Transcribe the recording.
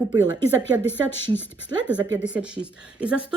Купила і за 56, представляєте, за 56, і за 100.